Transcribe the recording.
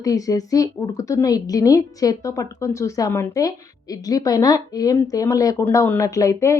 తీసేసి ఉడుకుతున్న ఇడ్లీని చేత్తో పట్టుకొని చూసామంటే ఇడ్లీ పైన ఏం తేమ లేకుండా ఉన్నట్లయితే.